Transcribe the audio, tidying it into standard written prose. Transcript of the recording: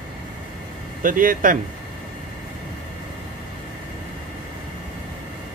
38 time.